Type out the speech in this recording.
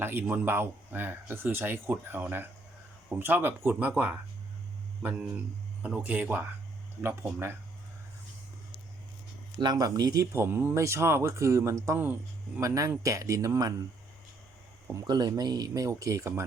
รังอิฐมวลเบาก็คือใช้ขุดเอานะ ผมชอบแบบขุดมากกว่า มันโอเคกว่าสำหรับผมนะ รังแบบนี้ที่ผมไม่ชอบก็คือมันต้องมานั่งแกะดินน้ำมัน ผมก็เลยไม่โอเคกับมัน